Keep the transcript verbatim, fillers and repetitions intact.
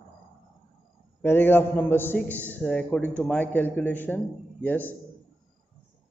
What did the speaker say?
Paragraph number six, according to my calculation, yes.